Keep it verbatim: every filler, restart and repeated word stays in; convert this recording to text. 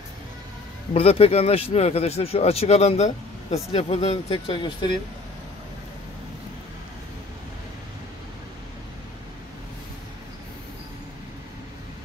Burada pek anlaşılmıyor arkadaşlar. Şu açık alanda nasıl yapıldığını tekrar göstereyim.